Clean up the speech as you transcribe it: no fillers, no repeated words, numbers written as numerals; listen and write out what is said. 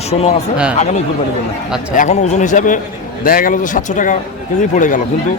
শোনো আছে। হ্যাঁ। আগামী কুরবানির জন্য। আচ্ছা। এখন ওজন হিসাবে দেখা গেল যে 700 টাকা কেজি পড়ে গেল, কিন্তু।